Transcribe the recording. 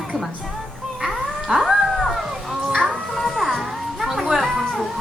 상큼한. 아! 상큼하다. 광고야, 광고.